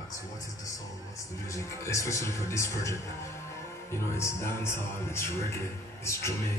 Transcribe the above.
So what is the sound? What's the music? Especially for this project. You know, it's dancehall, it's reggae, it's Jamaican.